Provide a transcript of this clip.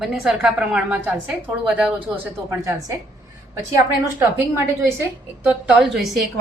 બંને સરખા પ્રમાણમાં ચાલશે, થોડું વધારે ઓછું હશે તો પણ ચાલશે. પછી આપણે એનું સ્ટફિંગ માટે જોઈશે, એક તો તલ જોઈશે એક.